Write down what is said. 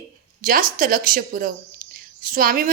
जास्त लक्ष पुरव. स्वामी.